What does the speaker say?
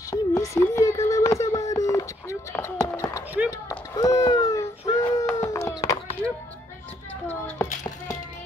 Şimdi seni yakalama zamanı.